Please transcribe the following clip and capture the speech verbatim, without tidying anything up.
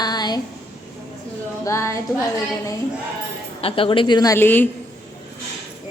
Bye bye. तू काय वेगळं नाही. अक्का कुठे फिरून आली?